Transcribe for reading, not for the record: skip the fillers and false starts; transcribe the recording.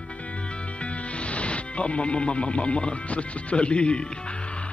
అమ్మమ్మమ్మమ్మమ్మ, చలి.